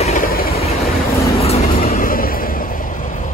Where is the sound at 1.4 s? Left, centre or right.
Left.